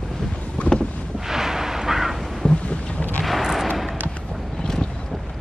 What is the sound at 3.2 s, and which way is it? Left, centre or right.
Artillery fire, centre.